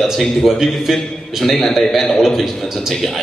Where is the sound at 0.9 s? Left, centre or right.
Centre.